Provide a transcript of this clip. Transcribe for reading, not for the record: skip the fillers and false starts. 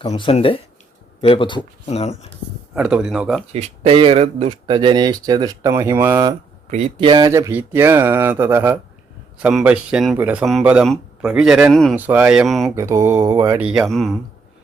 കംസന്റെ വേപഥു എന്നാണ്. അടുത്ത പദ്യം നോക്കാം. ശിഷ്ടൈർദുഷ്ടജനൈശ്ച ദുഷ്ടമഹിമാ പ്രീത്യാ ച ഭീത്യാ തതഃ സമ്പശ്യൻ പുരസമ്പദം പ്രവിചരൻ സ്വായം ഗതോ വാടികം.